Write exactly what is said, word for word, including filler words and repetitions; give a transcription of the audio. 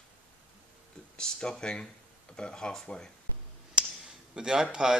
stopping about halfway. With the iPad.